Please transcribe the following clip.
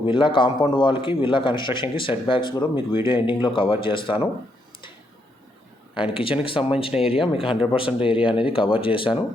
Villa compound వాల్కి, villa కన్స్ట్రక్షన్కి set backs కూడా మీకు వీడియో ఎండింగ్లో కవర్ చేస్తాను. అండ్ కిచెన్కి సంబంధించిన ఏరియా మీకు 100% ఏరియా అనేది కవర్ చేశాను.